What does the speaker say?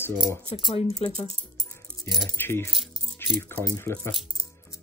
So it's a coin flipper. Yeah, chief coin flipper.